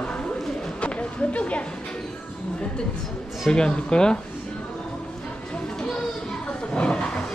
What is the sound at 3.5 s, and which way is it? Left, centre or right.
Speech, left.